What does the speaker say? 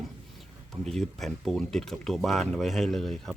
ผมจะยึดแผ่นปูนติดกับตัวบ้านไว้ให้เลยครับ